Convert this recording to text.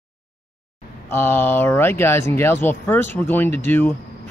All right, guys and gals. Well, first we're going to do